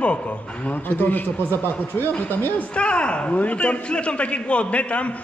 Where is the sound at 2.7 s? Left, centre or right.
Left.